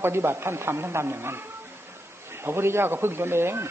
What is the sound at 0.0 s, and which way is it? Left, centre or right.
Speech, right.